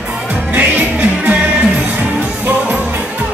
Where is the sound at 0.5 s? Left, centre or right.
Right.